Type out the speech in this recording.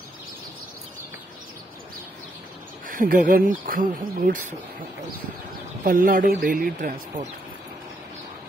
Gagan goods Palnadu daily transport.